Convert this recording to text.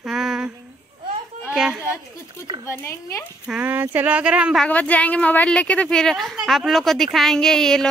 हाँ क्या कुछ कुछ बनेंगे। हाँ चलो, अगर हम भागवत जाएंगे मोबाइल लेके तो फिर आप लोग को दिखाएंगे ये लोग।